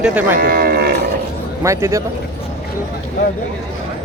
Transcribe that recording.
देते माहिती, माहिती देतो.